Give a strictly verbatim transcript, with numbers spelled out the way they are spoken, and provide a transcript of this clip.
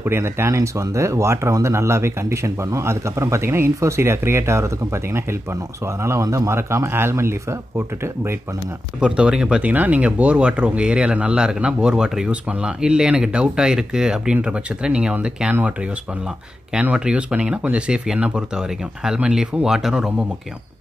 கூடிய அந்த டேனின்ஸ் வந்து வாட்டரை வந்து நல்லாவே கண்டிஷன் பண்ணும். அதுக்கப்புறம் பார்த்தீங்கன்னா இன்ஃபோசீரியா கிரியேட் ஆகிறதுக்கும் பார்த்தீங்கன்னா ஹெல்ப் பண்ணும். ஸோ அதனால் வந்து மறக்காமல் ஆல்மண்ட் லீஃபை போட்டுட்டு பிரைட் பண்ணுங்கள். பொறுத்த வரைக்கும் பார்த்தீங்கன்னா நீங்கள் போர் வாட்டர் உங்கள் ஏரியாவில் நல்லா இருக்குன்னா போர் வாட்டர் யூஸ் பண்ணலாம். இல்லை எனக்கு டவுட்டாக இருக்குது அப்படின்ற பட்சத்தில் நீங்கள் வந்து can water use பண்ணலாம். Can water use பண்ணிங்கன்னா கொஞ்சம் சேஃப் என்னை பொறுத்த வரைக்கும். ஆல்மண்ட் லீஃபும் வாட்டரும் ரொம்ப முக்கியம்.